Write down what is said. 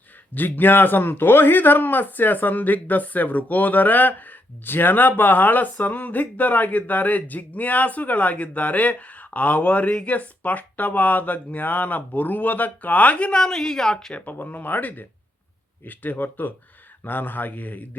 ಜಿಜ್ಞಾಸಂತೋ ಹಿ ಧರ್ಮಸ್ಯ ಸಂದಿಗ್ಧಸ್ಯ ವೃಕೋದರ. ಜನ ಬಹಳ ಸಂದಿಗ್ಧರಾಗಿದ್ದಾರೆ, ಜಿಜ್ಞಾಸುಗಳಾಗಿದ್ದಾರೆ. ಅವರಿಗೆ ಸ್ಪಷ್ಟವಾದ ಜ್ಞಾನ ಬರುವುದಕ್ಕಾಗಿ ನಾನು ಹೀಗೆ ಆಕ್ಷೇಪವನ್ನು ಮಾಡಿದೆ ಇಷ್ಟೇ ಹೊರತು ನಾನು ಹಾಗೆ.